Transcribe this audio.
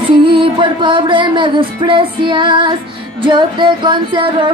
Si por pobre me desprecias, yo te conservo.